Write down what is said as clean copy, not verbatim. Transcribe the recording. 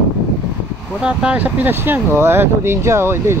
Wala tayo sa Pinas yan. Oh, eto Ninja, oh, hindi.